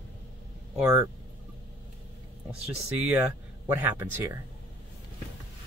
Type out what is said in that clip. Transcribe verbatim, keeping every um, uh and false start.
Or let's just see uh, what happens here.